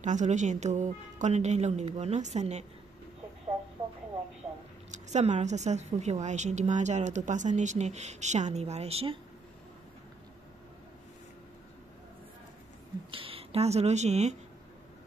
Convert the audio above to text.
ဒါဆိုလို့ရှိရင်သူ connecting လုပ်နေပြီပေါ့နော်စက်နဲ့ Successful connection. စက်မှာတော့ successful ဖြစ်သွားပြီရှင်။ဒီမှာကျတော့သူ percentage နဲ့ရှာနေပါတယ်ရှင်။ဒါဆိုလို့ရှိရင်